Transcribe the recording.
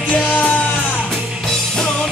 (no speech)